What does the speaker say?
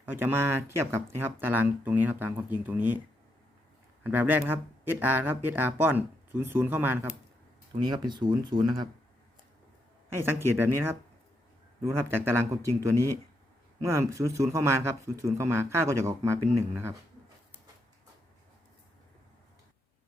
เราจะมาเทียบกับนะครับตารางตรงนี้ครับตารางความจริงตรงนี้ อันแบบแรกนะครับ SR ครับ SR ป้อน 00 เข้ามานะครับ ตรงนี้ก็เป็น 00 นะครับ ให้สังเกตแบบนี้นะครับ ดูนะครับจากตารางความจริงตัวนี้ เมื่อ 00 เข้ามาครับ 00 เข้ามาค่าก็จะออกมาเป็น 1 นะครับ